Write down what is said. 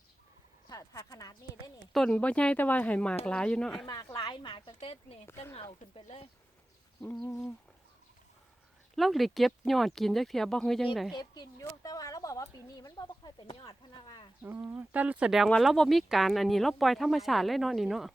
ถ้าขนาดนี้ได้นี่ ต้นบ่ใหญ่แต่ว่าให้หมากหลายอยู่เนาะ ให้หมากหลายหมากตั้งแต่นี่จะเงาขึ้นไปเลย อืมเราได้เก็บยอดกินจักเที่ยบ่ฮื้อจังได เก็บกินอยู่แต่ว่าเราบอกว่าปีนี้มันบ่ค่อยเป็นยอดพะนะว่า อ๋อแต่แสดงว่าเราบ่มีการอันนี้เราปล่อยธรรมชาติเลยเนาะนี่เนาะ